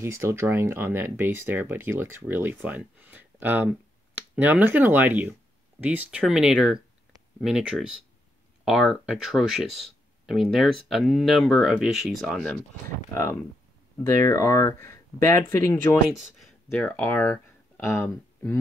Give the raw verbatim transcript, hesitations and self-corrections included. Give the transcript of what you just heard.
He's still drying on that base there, but he looks really fun. Um, now, I'm not gonna lie to you. These Terminator miniatures are atrocious. I mean, there's a number of issues on them. Um, there are bad fitting joints. There are um,